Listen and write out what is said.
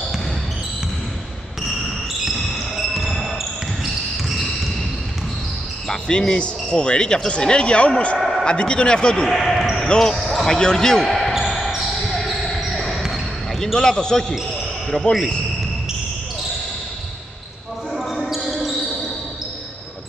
Βαφίνης, φοβερή και αυτός ενέργεια, όμως αδικεί τον εαυτό του. Εδώ Παπαγεωργίου. Θα γίνει το λάθος, όχι. Κυροπόλης.